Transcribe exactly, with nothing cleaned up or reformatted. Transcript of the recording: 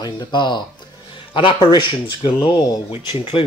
The bar. And apparitions galore, which include